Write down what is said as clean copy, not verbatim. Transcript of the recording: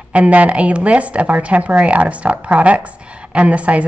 And then a list of our temporary out-of-stock products and the sizes.